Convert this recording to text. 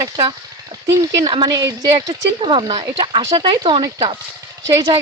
একটা থিঙ্কিং, মানে এই যে একটা চিন্তা ভাবনা, এটা আসাটাই তো অনেক টাফ। সেই জায়গা।